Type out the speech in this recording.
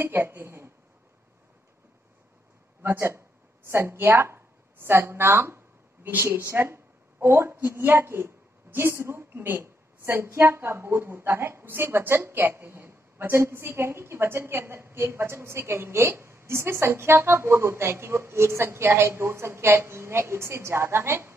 कहते हैं। वचन संज्ञा, सर्वनाम, विशेषण और क्रिया के जिस रूप में संख्या का बोध होता है उसे वचन कहते हैं। वचन किसे कहेंगे कि वचन के अंदर के वचन उसे कहेंगे जिसमें संख्या का बोध होता है कि वो एक संख्या है, दो संख्या है, तीन है, एक से ज्यादा है।